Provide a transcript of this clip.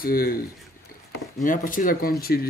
У меня почти закончились.